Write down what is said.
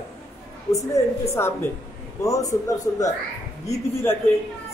उसने इनके सामने बहुत सुंदर सुंदर गीत भी रखे।